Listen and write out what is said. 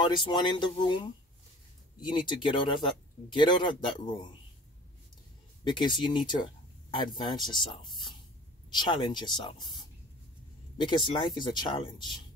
Smartest one in the room, you need to get out of that room, because you need to advance yourself, challenge yourself, because life is a challenge.